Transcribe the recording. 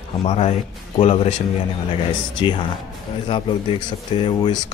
हमारा एक कोलाबोरेशन भी आने वाला है गाइस। जी हाँ गाइस, आप लोग देख सकते हैं वो इस।